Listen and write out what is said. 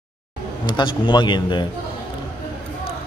다시 궁금한 게 있는데.